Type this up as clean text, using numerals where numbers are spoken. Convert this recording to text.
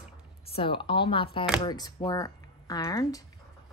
So all my fabrics were ironed.